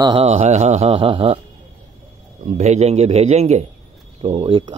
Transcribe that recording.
हाँ हाँ है, हाँ हाँ हाँ हाँ, भेजेंगे भेजेंगे। तो एक।